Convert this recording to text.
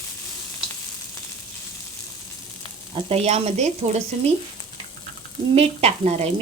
आता यामध्ये थोडंसं मी मीठ टाकणार आहे.